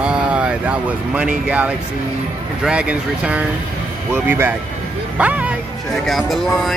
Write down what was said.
All right, that was Money Galaxy Dragon's Return. We'll be back. Bye. Check out the line.